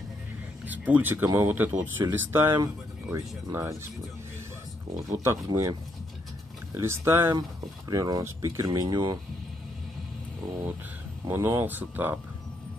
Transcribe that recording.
С пультика мы вот это вот все листаем. Ой, на дисплей. Вот так вот мы листаем. Вот, к примеру, speaker menu. Вот, manual setup.